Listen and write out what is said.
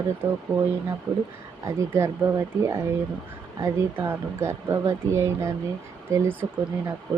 తో పోయినప్పుడు అది గర్భవతి అయ్యెను. అది తాను గర్భవతినని తెలుసుకొనినప్పుడు.